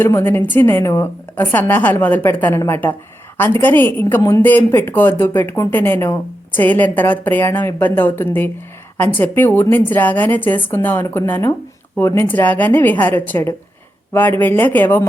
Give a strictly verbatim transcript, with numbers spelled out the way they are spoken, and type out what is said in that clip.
ముందు నుంచి నేను సన్నాహాలు మొదలు పెడతానమాట. అందుకని ఇంకా ముందేం పెట్టుకోవద్దు, పెట్టుకుంటే నేను చేయలేని, తర్వాత ప్రయాణం ఇబ్బంది అవుతుంది అని చెప్పి ఊరి నుంచి రాగానే చేసుకుందాం అనుకున్నాను. ఊరి నుంచి రాగానే విహార్ వచ్చాడు. వాడు వెళ్ళాక ఏవో.